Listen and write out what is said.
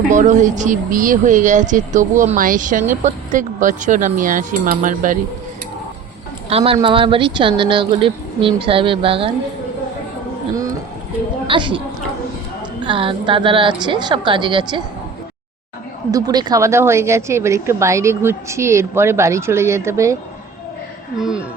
বড় হয়েছি, বিয়ে হয়ে গেছে, তবুও মায়ের সঙ্গে প্রত্যেক বছর আমি আসি মামার বাড়ি। আমার মামার বাড়ি চন্দননগরে মিম সাহেবের বাগান। আসি। আর দাদারা আছে, সব কাজে গেছে। দুপুরে খাওয়া দাওয়া হয়ে গেছে, এবার একটু বাইরে ঘুরছি, এরপরে বাড়ি চলে যেতে হবে।